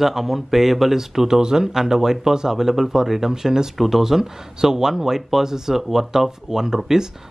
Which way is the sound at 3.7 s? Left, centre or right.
Centre.